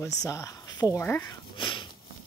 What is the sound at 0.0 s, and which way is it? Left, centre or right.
Speech, left.